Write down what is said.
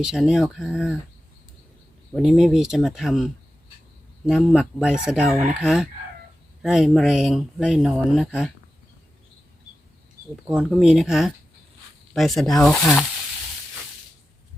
Channel ค่ะ วันนี้แม่วีจะมาทำ น้ำหมักใบสะเดานะคะ ไล่แมลงไล่หนอนนะคะ อุปกรณ์ก็มีนะคะ ใบสะเดาค่ะ